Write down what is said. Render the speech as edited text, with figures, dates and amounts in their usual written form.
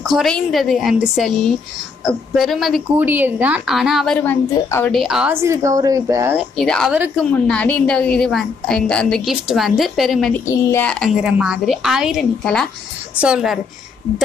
குறைந்தது என்று சொல்லி, பெருமதி கூடியது தான். ஆனால் அவர் வந்து அவருடைய ஆசிரியர் கௌரவிப்பாக இது அவருக்கு முன்னாடி இந்த இது வந்து அந்த கிஃப்ட் வந்து பெருமதி இல்லைங்கிற மாதிரி ஐரனிக்கலாக சொல்கிறாரு.